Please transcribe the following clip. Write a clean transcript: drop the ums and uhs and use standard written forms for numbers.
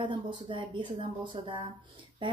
Адам болса да, бес адам болса да.